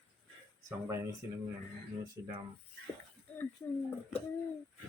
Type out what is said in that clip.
สองใบนี้สีน้ำเงินอันนี้สีดำ